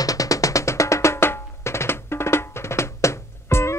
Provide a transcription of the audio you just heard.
(no speech)